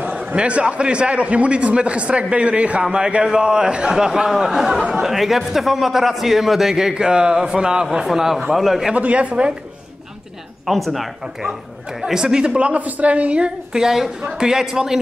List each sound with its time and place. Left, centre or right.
0.4 s a man's voice: right; by 8.9 s centre
8.9 s a man's voice: right
10.7 s speech: centre
12.0 s a man's voice: centre
13.7 s a man's voice: centre